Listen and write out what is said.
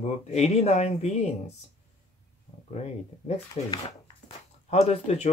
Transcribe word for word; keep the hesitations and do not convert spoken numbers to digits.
Moved eighty-nine beans. Great. Next page. How does the